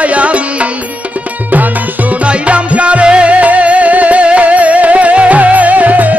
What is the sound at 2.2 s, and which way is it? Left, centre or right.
Music, right.